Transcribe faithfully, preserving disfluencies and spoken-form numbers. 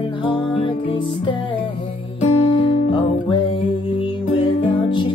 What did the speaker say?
Hardly stay away without you.